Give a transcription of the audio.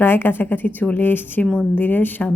প্রায় কাছাকাছি চলে এসেছি মন্দিরের সামনে।